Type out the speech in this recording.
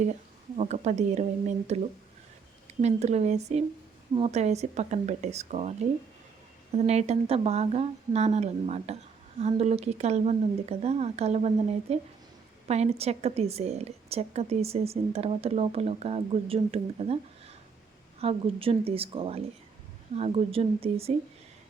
ఒక 10-20 మెంతులు వేసి మూత వేసి పక్కన పెట్టేసుకోవాలి. అది నైట్ అంతా బాగా నానాలన్నమాట. అందులోకి కలబంద ఉంది కదా, ఆ కలబందనైతే పైన చెక్క తీసేయాలి. చెక్క తీసేసిన తర్వాత లోపల ఒక గుజ్జు ఉంటుంది కదా, ఆ గుజ్జుని తీసుకోవాలి. ఆ గుజ్జుని తీసి.